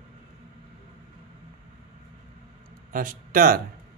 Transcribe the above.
Star.